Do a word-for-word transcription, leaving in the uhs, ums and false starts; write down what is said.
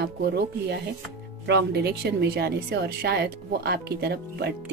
आपको रोक लिया है रॉन्ग डायरेक्शन में जाने से और शायद वो आपकी तरफ बढ़ते।